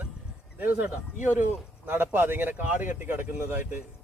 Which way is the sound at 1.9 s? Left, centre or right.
Right.